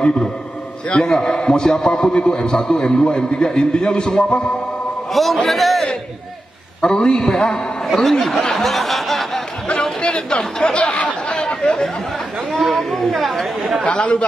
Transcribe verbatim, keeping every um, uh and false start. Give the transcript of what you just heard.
Bro. Iya nggak? Mau siapapun itu, M satu, M dua, M tiga, intinya lu semua apa? Home credit. Early P A, early. Home credit dong. Salah lu.